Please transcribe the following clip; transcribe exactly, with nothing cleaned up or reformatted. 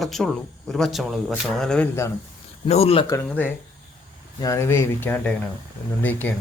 കുറച്ചുള്ളൂ. ഒരു പച്ചമുളക്, പച്ചമുളക് നല്ല വലുതാണ്. പിന്നെ ഉരുളക്കിഴങ്ങ് ദേ ഞാൻ വേവിക്കാൻ ഇട്ടേക്കണാണ്, എന്തുകൊണ്ടേക്കാണ്.